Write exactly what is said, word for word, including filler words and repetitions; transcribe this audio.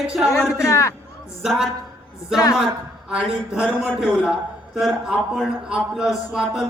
वरती जात, जमात आणि धर्म ठेवला तर आपण आपलं स्वातंत्र्य.